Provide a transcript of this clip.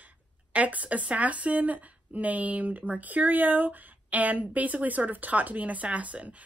Ex-assassin named Mercurio, and basically sort of taught to be an assassin.